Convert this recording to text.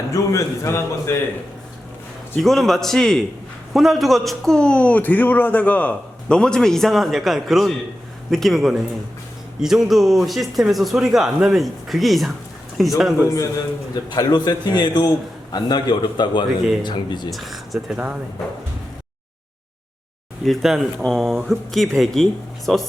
안 좋으면 이상한 건데. 이거는 마치 호날두가 축구 드리블을 하다가 넘어지면 이상한 약간 그런 그치. 느낌인 거네. 이 정도 시스템에서 소리가 안 나면 그게 이 이상한 거였어. 정도면은 이제 발로 세팅해도 안 나기 어렵다고 하는 그러게. 장비지. 참, 진짜 대단하네. 일단 흡기 배기.